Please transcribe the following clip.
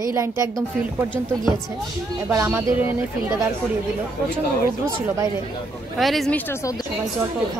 এই লাইনটা একদম ফিল্ড পর্যন্ত গিয়েছে। এবার আমাদের এনে ফিল্ডে দাঁড় করিয়ে দিল। প্রচন্ড রৌদ্র ছিল বাইরে। Where is Mister? সবাই জল টল।